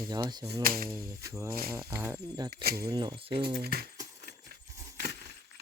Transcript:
Yog xyoo no yuav tshuav av daj rhuv no xwb.